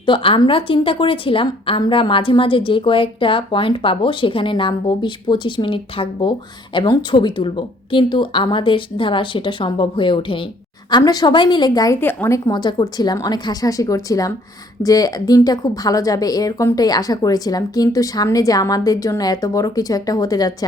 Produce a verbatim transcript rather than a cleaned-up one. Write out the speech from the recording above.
তো আমরা চিন্তা করেছিলাম আমরা মাঝে মাঝে যে কয়েকটা পয়েন্ট পাবো সেখানে নামবো, বিশ পঁচিশ মিনিট থাকবো এবং ছবি তুলবো, কিন্তু আমাদের দ্বারা সেটা সম্ভব হয়ে ওঠেনি। আমরা সবাই মিলে গাড়িতে অনেক মজা করছিলাম, অনেক হাসাহাসি করছিলাম যে দিনটা খুব ভালো যাবে এরকমটাই আশা করেছিলাম, কিন্তু সামনে যে আমাদের জন্য এত বড় কিছু একটা হতে যাচ্ছে।